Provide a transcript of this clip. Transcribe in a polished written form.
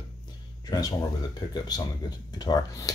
Transformer with the pickups on the guitar.